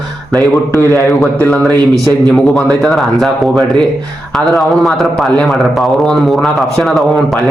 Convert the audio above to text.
ದಯವಿಟ್ಟು ಇದು ಯಾರಿಗೂ ಗೊತ್ತಿಲ್ಲ ಅಂದ್ರೆ, ಈ ಮೆಸೇಜ್ ನಿಮಗೂ ಬಂದೈತೆ ಅಂದ್ರೆ ಅಂಜಾಕ್ ಹೋಗ್ಬೇಡ್ರಿ. ಆದ್ರೆ ಅವ್ನು ಮಾತ್ರ ಪಾಲನೆ ಮಾಡ್ರಪ್ಪ. ಅವರು ಒಂದು ಮೂರ್ನಾಲ್ಕು ಆಪ್ಷನ್ ಅದಾವ, ಅವ್ನು ಪಾಲನೆ.